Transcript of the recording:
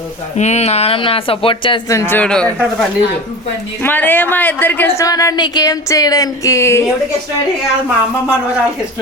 నానమ్మ నా సపోర్ట్ చేస్తుంది చూడు. తింటది పన్నీరు. మరే మా ఇద్దరికి ఇష్టం అన్నాడు, నీకేం చేయడానికి? దేవుడికి ఇష్టమైన కాదు, మా అమ్మ మనవరాలకి ఇష్టం.